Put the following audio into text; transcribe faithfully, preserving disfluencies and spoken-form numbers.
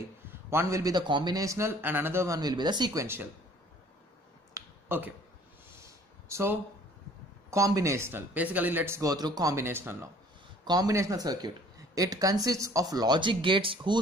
One will be the combinational and another one will be the sequential. Okay, so combinational, basically let's go through combinational now. Combinational circuit, it consists of logic gates whose